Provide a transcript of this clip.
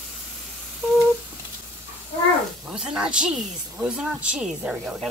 Boop. Losing our cheese. Losing our cheese. There we go. We got